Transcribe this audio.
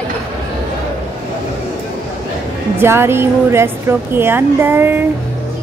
जा रही हूँ रेस्टोरेंट के अंदर।